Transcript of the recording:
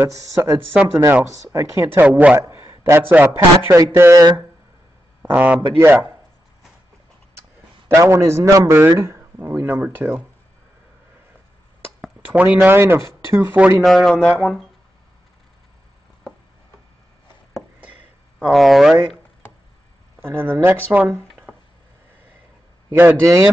It's something else. I can't tell what. That's a patch right there. But yeah. That one is numbered. What are we numbered to? 29 of 249 on that one. All right. And then the next one, you got a